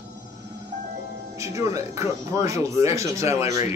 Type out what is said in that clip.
She's doing commercials with XM Satellite Radio.